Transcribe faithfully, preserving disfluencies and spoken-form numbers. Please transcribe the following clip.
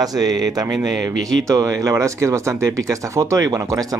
Eh, también eh, viejito. Eh, la verdad es que es bastante épica esta foto y bueno, con esta